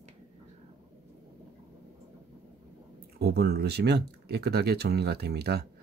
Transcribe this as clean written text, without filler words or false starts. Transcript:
5번을 누르시면 깨끗하게 정리가 됩니다.